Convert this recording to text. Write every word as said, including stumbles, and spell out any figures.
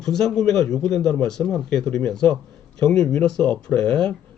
분산구매가 요구된다는 말씀 함께 드리면서 경륜 위너스 어플에.